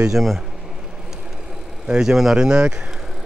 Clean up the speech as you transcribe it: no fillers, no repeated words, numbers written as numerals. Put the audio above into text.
Jedziemy na rynek.